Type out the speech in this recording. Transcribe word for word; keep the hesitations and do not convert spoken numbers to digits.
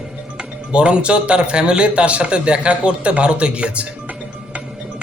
বরঞ্চ তার ফ্যামিলি তার সাথে দেখা করতে ভারতে গিয়েছে।